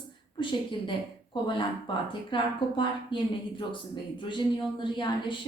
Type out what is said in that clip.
Bu şekilde kovalent bağ tekrar kopar. Yerine hidroksit ve hidrojen iyonları yerleşir.